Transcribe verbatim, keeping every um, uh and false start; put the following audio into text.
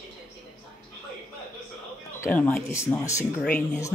Going to make this nice and green. There's